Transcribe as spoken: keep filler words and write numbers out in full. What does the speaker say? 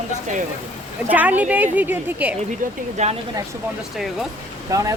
পঞ্চাশ টাকা করে। যা নিবে এই ভিডিও থেকে। এই ভিডিও থেকে যা নেবেন একশো পঞ্চাশ টাকা গজ, কারণ।